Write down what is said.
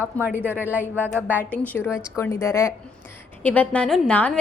ಮಾಡಿದವರೆಲ್ಲ ಇವಾಗ ಬ್ಯಾಟಿಂಗ್ ಶುರು ಹಚ್ಕೊಂಡಿದ್ದಾರೆ. ಇವತ್ತು ನಾನು ನಾನ್.